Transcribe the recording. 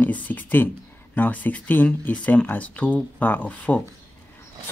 Is 16. Now 16 is same as 2 power of 4.